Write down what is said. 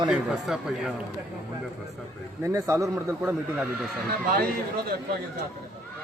ಪ್ರಸ್ತಾಪ ಇಲ್ಲ, ನಮ್ಮ ಮುಂದೆ ಪ್ರಸ್ತಾಪ ಇಲ್ಲ. ನಿನ್ನೆ ಸಾಲೂರು ಮಠದಲ್ಲಿ ಕೂಡ ಮೀಟಿಂಗ್ ಆಗಿದೆ ಸರ್. ವಿರೋಧ ವ್ಯಕ್ತವಾಗಿದೆ ಸರ್.